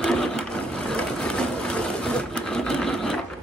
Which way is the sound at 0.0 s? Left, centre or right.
Centre.